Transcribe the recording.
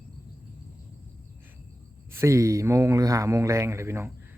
4 โมงหรือ 5 โมงแลงนี่แหละพี่น้อง.